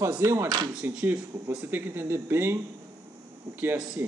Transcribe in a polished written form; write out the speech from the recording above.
Fazer um artigo científico, você tem que entender bem o que é ciência.